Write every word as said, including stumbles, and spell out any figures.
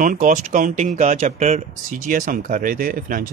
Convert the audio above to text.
Non cost accounting का chapter सी G S हम कर रहे थे, फाइनेंशियल।